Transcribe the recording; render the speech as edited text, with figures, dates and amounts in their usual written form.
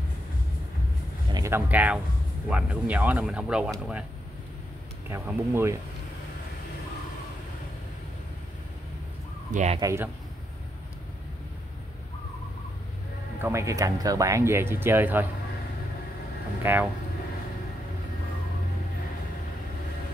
Cái này cái tông cao, hoành nó cũng nhỏ nên mình không có đâu hoành luôn ha. Cao khoảng 40. Già cây lắm. Có mấy cái cành cơ bản về chỉ chơi thôi. Tông cao.